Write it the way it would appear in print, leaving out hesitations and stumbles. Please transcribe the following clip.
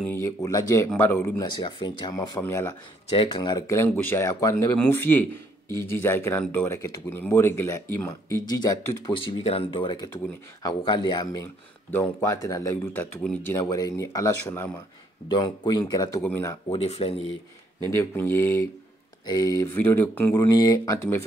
Ye o lajɛ, n b'a dɔn olu bɛna se ka fɛn caman faamuya la. Cɛ ye kangari gɛlɛn gosi a ye, a ko ne bɛ mun f'i ye, i jija i kana nin dɔ wɛrɛ kɛ tuguni, n b'o de gɛlɛya i ma, i jija tout possible i kana nin dɔ wɛrɛ kɛ tuguni. A ko k'ale y'a mɛn, donc k'a tɛna layidu ta tuguni jinɛ wɛrɛ ye ni Ala sɔnna a ma. Donc ko in kɛra cogo min na, o de filɛ nin ye. Nin de tun ye vidéo de kunkurunin ye an tun bɛ.